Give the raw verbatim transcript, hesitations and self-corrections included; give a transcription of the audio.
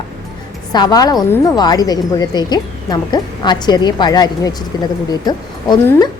സവാള ഒന്ന് വാടി വരുമ്പോഴത്തേക്ക് നമുക്ക് ആ ചെറിയ പഴം അരിഞ്ഞു വെച്ചിരിക്കുന്നത് കൂടിയിട്ട് ഒന്ന്.